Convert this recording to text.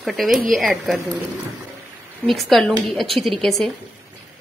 कटे हुए, ये ऐड कर दूंगी, मिक्स कर लूंगी अच्छी तरीके से।